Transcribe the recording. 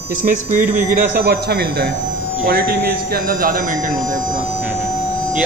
इसमें स्पीड वगैरह सब अच्छा मिलता है, क्वालिटी में इसके अंदर ज़्यादा मेंटेन होता है पूरा। ये।